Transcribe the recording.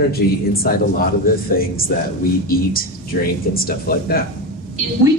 Energy inside a lot of the things that we eat, drink, and stuff like that. If we